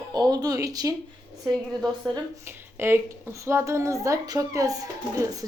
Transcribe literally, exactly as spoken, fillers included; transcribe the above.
Olduğu için sevgili dostlarım, e, suladığınızda kökte.